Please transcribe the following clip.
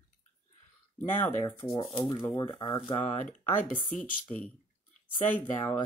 Now therefore, O Lord our God, I beseech thee, save thou